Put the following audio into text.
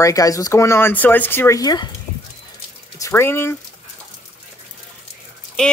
Alright guys, what's going on? So as you can see right here, it's raining.